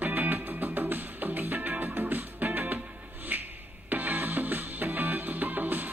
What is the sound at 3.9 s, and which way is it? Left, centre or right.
Music, right.